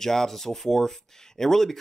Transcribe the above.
jobs and so forth, and really